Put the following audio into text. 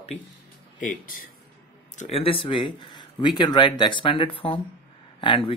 48. So in this way we can write the expanded form and we